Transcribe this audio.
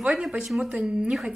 Сегодня почему-то не хотела.